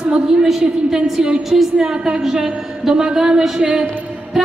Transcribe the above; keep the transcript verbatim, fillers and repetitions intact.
Modlimy się w intencji ojczyzny, a także domagamy się.